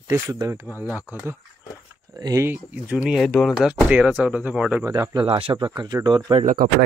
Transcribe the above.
ते सुद्धा मी तुम्हाला दाखवतो. ही जुनी आहे, 2013-14च्या मॉडेलमध्ये आपल्याला अशा प्रकारचे डोअर पॅडला कपडा.